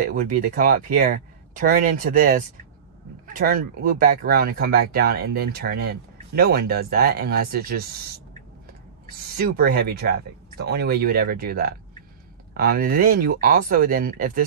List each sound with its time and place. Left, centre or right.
0.0 s speech: right
9.4 s speech: right